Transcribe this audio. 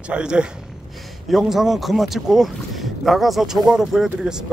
자, 이제 영상은 그만 찍고 나가서 조과로 보여드리겠습니다.